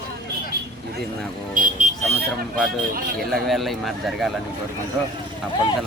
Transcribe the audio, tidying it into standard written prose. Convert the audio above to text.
ఇది నాకు సంవత్సరం పాటు ఎల్లవేళ ఈ మాట జరగాలని కోరుకుంటూ ఆ పొలతల.